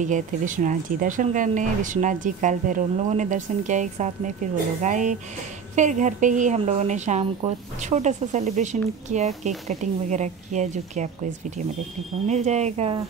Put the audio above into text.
गए थे विश्वनाथ जी दर्शन करने। विश्वनाथ जी काल भैरव उन लोगों ने दर्शन किया एक साथ में, फिर वो लोग आए। फिर घर पे ही हम लोगों ने शाम को छोटा सा सेलिब्रेशन किया, केक कटिंग वगैरह किया, जो कि आपको इस वीडियो में देखने को मिल जाएगा।